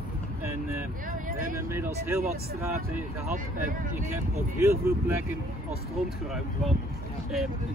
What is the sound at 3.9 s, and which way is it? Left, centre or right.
Speech, centre.